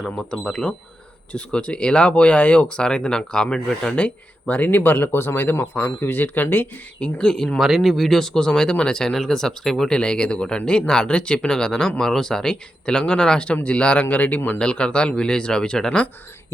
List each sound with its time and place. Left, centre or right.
0.0 s speech: centre; by 6.7 s left
7.0 s speech: centre
7.6 s speech: centre; by 14.6 s left
14.6 s speech: centre